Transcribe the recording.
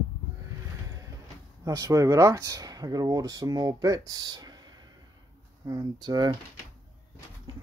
That's where we're at. I've got to order some more bits, and